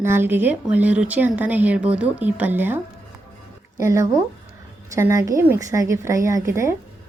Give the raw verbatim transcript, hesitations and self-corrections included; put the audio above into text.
ನಾಲ್ಗೆಗೆ ಒಳ್ಳೆ ರುಚಿ ಅಂತಲೇ ಹೇಳ್ಬೋದು ಈ ಪಲ್ಯ. ಎಲ್ಲವೂ ಚೆನ್ನಾಗಿ ಮಿಕ್ಸಾಗಿ ಫ್ರೈ ಆಗಿದೆ.